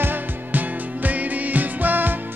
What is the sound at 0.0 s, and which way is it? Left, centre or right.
Music, right.